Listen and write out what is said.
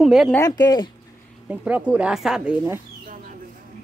Com medo, né? Porque tem que procurar saber, né?